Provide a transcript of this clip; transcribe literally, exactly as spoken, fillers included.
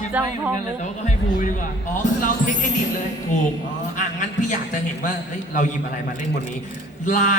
เจ้าพ่อมุก แต่ว่าก็ให้ภูดีกว่า อ๋อ คือเรา take credit เลย ถูก อ๋ออ่ะงั้นพี่อยากจะเห็นว่าเฮ้ยเราหยิบอะไรมาเล่นบนนี้ลาย